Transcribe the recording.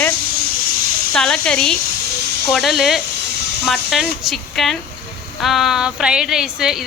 தலைக்கறி, குடல், mutton, chicken, fried rice. இது.